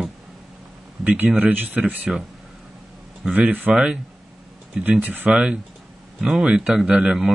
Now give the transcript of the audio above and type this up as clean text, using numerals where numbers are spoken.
Begin Register и все. Verify, Identify, ну и так далее.